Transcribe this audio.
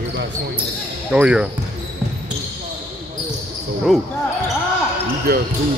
Everybody swinging. Oh, yeah. So, Ooh. You just do.